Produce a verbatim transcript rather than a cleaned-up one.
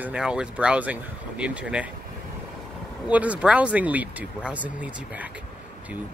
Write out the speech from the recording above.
And hours browsing on the internet. What does browsing lead to? Browsing leads you back to